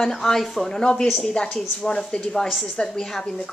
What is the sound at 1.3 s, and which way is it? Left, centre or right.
A woman's voice, centre.